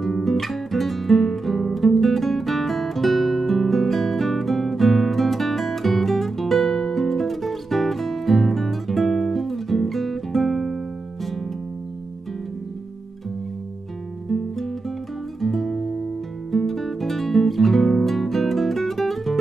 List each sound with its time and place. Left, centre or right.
0.0 s guitar: centre
15.4 s music: centre